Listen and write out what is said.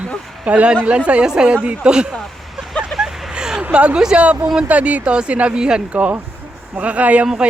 Kala nila ang saya-saya dito. Bago siya pumunta dito, sinabihan ko, makakaya mo kaya.